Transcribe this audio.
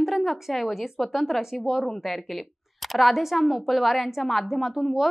नियंत्रण कक्षाऐवजी स्वतंत्र अशी वॉर रूम तयार केली. राधेश्याम मोपलवार यांच्या माध्यमातून वॉर